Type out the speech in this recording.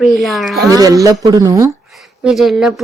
మీరు ఎల్లప్పుడూ. మీరు.